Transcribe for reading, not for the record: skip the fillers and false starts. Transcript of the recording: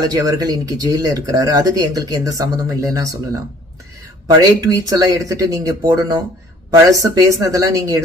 பாலாஜி அவர்கள் இன்னைக்கு ஜெயில இருக்கிறாரு, அதுக்கு எங்களுக்கு எந்த சம்மந்தமும் இல்லைன்னா சொல்லலாம். பழைய ட்வீட்ஸ் எல்லாம் எடுத்துட்டு நீங்க போடணும், பழசு பேசினதெல்லாம் நீங்க.